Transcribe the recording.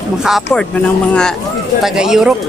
Maka-afford man ang mga taga-Europe.